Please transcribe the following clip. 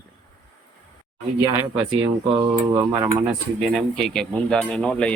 આવી ગયા છે. પછી હું કહું, અમારા મનસ્વી બેન એમ કહે કે ગુંદાને ન લઈ.